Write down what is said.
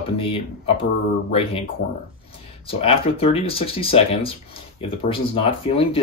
Up in the upper right-hand corner. So after 30 to 60 seconds, if the person's not feeling